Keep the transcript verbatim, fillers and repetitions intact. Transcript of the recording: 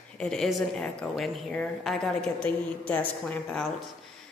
It is an echo in here. I gotta get the desk lamp out.